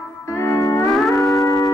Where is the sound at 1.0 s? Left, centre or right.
Centre.